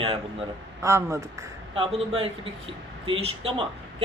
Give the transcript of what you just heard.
Yani bunları. Anladık. Ya bunu belki bir değişik ama.